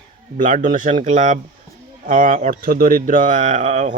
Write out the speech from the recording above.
Blood donation club অর্থ দরিদ্র।